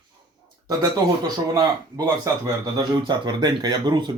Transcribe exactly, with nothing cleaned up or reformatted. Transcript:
Та для того, то, що вона була вся тверда, навіть оця тверденька, я беру собі.